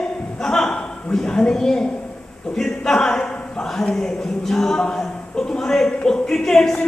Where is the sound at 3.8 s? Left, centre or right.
Centre.